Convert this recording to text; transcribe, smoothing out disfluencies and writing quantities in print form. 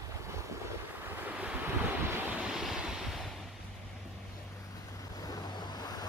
(no speech)